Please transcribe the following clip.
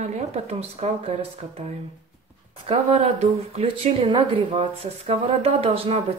А потом скалкой раскатаем. Сковороду включили нагреваться. Сковорода должна быть